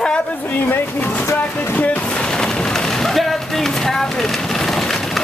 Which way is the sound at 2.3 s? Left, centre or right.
Centre.